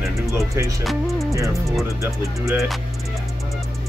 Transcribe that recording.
Their new location here in Florida, definitely do that.